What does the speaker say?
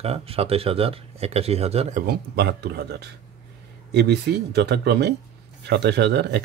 27,000, 81,000 এবং 72,000। এবিসি যথাক্রমে 27,000,